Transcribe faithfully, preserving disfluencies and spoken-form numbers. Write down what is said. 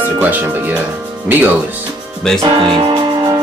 The question, but yeah, Migos. Basically.